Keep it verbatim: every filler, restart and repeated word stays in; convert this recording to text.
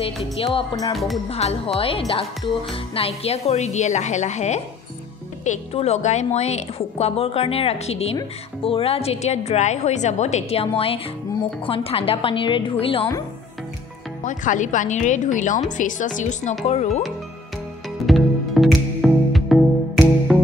তেতিয়াও আপোনাৰ বহুত ভাল হয়, দাগটো নাইকিয়া কৰি দিয়ে লাহে লাহে। পেকটো লগাই মই শুকুৱাবৰ কাৰণে ৰাখি দিম। পূৰা যেতিয়া ড্ৰাই হৈ যাব, তেতিয়া মই মুখখন ঠাণ্ডা পানীৰে ধুই ল'ম। মই খালী পানীৰে ধুই ল'ম, face wash use নকৰোঁ।